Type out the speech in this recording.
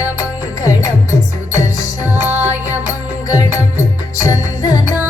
മംഗളം സുദർശായ മംഗളം ചന്ദന.